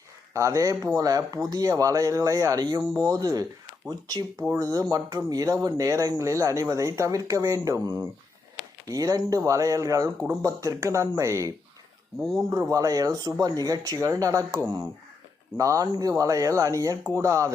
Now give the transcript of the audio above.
அதே போல புதிய வளையல்களை அணியும் போது உச்சி பொழுது மற்றும் இரவு நேரங்களில் அணிவதை தவிர்க்க வேண்டும். 2 வளையல்கள் குடும்பத்திற்கு நன்மை. 3 வளையல் சுப நிகழ்ச்சிகள் நடக்கும். 4 வளையல் அணியக்கூடாது.